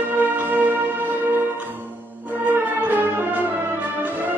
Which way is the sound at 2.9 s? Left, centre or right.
Right.